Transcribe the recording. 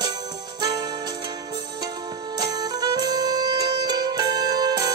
(no speech)